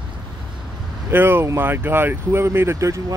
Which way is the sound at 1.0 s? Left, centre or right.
Right.